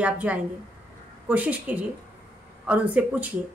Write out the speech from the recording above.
आप जाएंगे, कोशिश कीजिए और उनसे पूछिए।